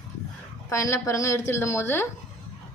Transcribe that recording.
ஃபைனலாக பாருங்கள், எடுத்து எழுதும் போது.